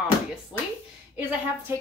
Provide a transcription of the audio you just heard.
Obviously, is I have to take